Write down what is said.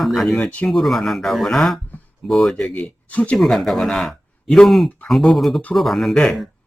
아니면 친구를 만난다거나 뭐 저기 술집을 간다거나 이런 방법으로도 풀어봤는데.